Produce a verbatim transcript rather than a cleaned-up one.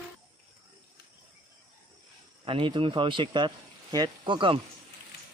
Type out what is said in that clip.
आणि हे तुम्ही पाहू शकतात, हे आहेत कोकम.